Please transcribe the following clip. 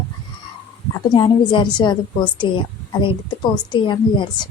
അപ്പോൾ ഞാനും വിചാരിച്ചു അത് പോസ്റ്റ് ചെയ്യാം, അതെടുത്ത് പോസ്റ്റ് ചെയ്യാമെന്ന് വിചാരിച്ചു.